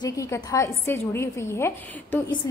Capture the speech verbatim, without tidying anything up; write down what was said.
की कथा इससे जुड़ी हुई है, तो इस।